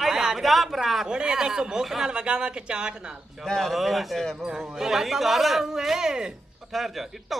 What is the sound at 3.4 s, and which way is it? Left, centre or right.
A woman's voice, centre.